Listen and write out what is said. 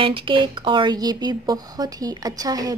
Cake और ये भी बहुत ही अच्छा है।